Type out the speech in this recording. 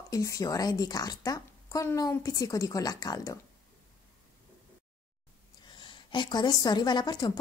Il fiore di carta con un pizzico di colla a caldo. Ecco, adesso arriva la parte un po'